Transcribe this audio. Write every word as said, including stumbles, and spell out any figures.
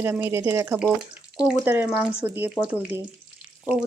আমি রেঁধে দেখাবো কবুতরের মাংস দিয়ে পটল দিয়ে। কবুতর।